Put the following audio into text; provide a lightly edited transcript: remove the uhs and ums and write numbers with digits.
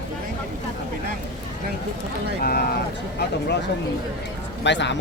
ไปนั่งนั่งปุ๊บเขาก็ไล่ เอาตรงรอชม บ่าย 3